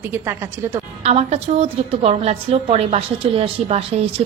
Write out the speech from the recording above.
দিকে তাকাচ্ছিল। তো আমার কাছেও অতিরিক্ত গরম লাগছিল। পরে বাসায় চলে আসি। বাসায় এসে